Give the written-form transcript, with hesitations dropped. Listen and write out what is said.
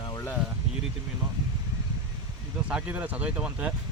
ಒಳ್ಳೆ ಈ ರೀತಿ ಮೀನು ಇದು ಸಾಕಿದರೆ ಸದೋಯ್ತವಂತೆ.